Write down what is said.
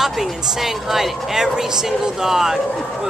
Stopping and saying hi to every single dog.